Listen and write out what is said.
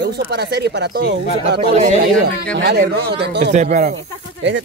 Uso para serie, para todo, uso para todo. Ajá, de todo. Pero Ese.